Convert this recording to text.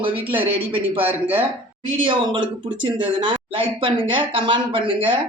உங்கள் வீட்டில் ரெடி பண்ணி பாருங்கள். வீடியோ உங்களுக்கு பிடிச்சிருந்ததுன்னா லைக் பண்ணுங்கள், கமெண்ட் பண்ணுங்கள்.